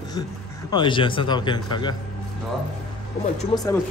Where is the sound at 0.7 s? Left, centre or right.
Centre.